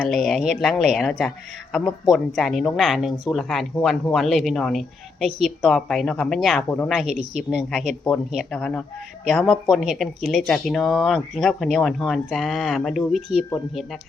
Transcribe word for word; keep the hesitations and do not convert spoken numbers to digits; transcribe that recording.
แหล่เห็ดหลังแหล่เนาะจ้ะเอามาป่นจ้ะนี่นกหน้าหนึ่งสูตรละค่ะหวนหวนเลยพี่น้องนี่ในคลิปต่อไปเนาะค่ะมันยาวโพดนกหน้าเฮ็ดอีกคลิปหนึ่งค่ะเห็ดป่นเห็ดเนาะค่ะเนาะเดี๋ยวเรามาป่นเห็ดกันกินเลยจ้ะพี่น้องกินข้าวข้าวเหนียวฮ้อนๆจ้า มาดูวิธีป่นเห็ดนะคะ